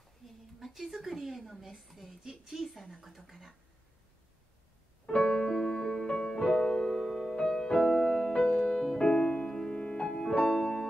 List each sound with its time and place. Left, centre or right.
0.7 s a woman's voice: centre
5.0 s music: centre
7.0 s music: centre